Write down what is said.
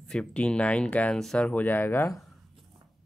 59 का आंसर हो जाएगा।